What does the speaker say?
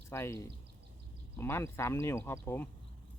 ใส่ ประมาณ3 นิ้วครับผม